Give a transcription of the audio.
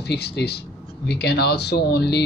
Fix this, we can also only